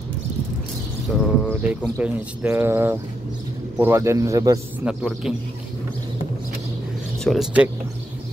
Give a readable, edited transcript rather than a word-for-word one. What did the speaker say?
So they complain it's the forward and reverse not working. So let's check.